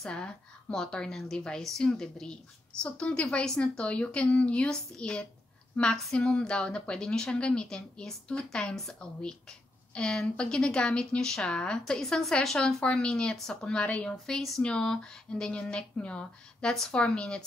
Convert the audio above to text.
Sa motor ng device yung debris. So, itong device na to, you can use it, maximum daw na pwede nyo siyang gamitin is 2 times a week. And pag ginagamit nyo siya, sa isang session, 4 minutes. So, kunwari yung face nyo, and then yung neck nyo, that's 4 minutes.